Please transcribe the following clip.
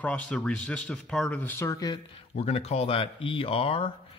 Across the resistive part of the circuit, we're going to call that ER.